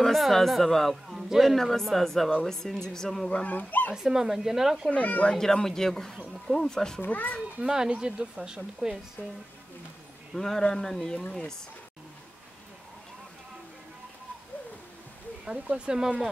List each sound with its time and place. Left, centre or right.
0.0 s speech: centre
1.0 s a sound: centre
1.4 s speech: centre
3.3 s speech: left
3.9 s speech: centre
4.9 s speech: left
5.3 s speech: centre
7.0 s speech: left
7.6 s speech: centre
10.3 s speech: centre
15.6 s speech: right